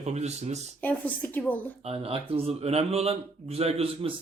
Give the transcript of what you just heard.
Yapabilirsiniz. En fıstık gibi oldu. Aynen, aklınızda önemli olan güzel gözükmesi.